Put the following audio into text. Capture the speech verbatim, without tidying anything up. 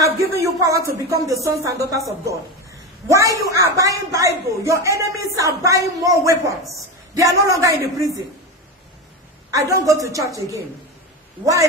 Have given you power to become the sons and daughters of God. While you are buying Bible, your enemies are buying more weapons. They are no longer in the prison. I don't go to church again. Why?